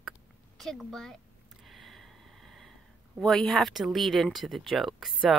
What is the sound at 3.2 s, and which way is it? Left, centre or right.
Speech, centre.